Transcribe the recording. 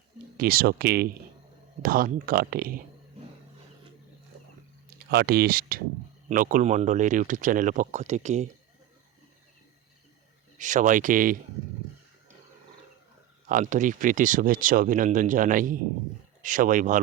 কৃষকে ধান কাটে। আর্টিস্ট নকুল মণ্ডলের ইউটিউব চ্যানেলের পক্ষ থেকে সবাইকে আন্তরিক প্রীতি, শুভেচ্ছা, অভিনন্দন জানাই। সবাই ভালো।